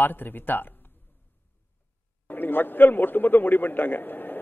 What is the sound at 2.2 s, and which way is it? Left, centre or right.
Speech, left.